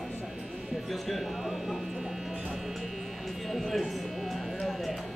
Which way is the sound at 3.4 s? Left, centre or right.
Centre.